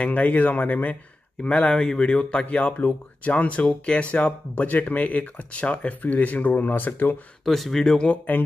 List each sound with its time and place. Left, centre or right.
0.0 s speech: left
1.4 s speech: left
7.4 s speech: centre
8.1 s speech: left